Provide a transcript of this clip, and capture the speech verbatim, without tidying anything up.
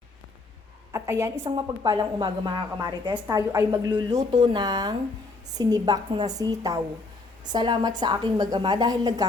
At ayan, isang mapagpalang umaga mga kamarites, tayo ay magluluto ng sinibak na sitaw. Salamat sa aking mag-ama dahil nagka